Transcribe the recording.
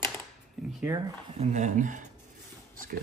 In here, and then let's get